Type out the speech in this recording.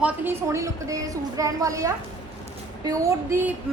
بہت ہی سوہنی لک دے سوٹ رہن والے آ، پیور دی۔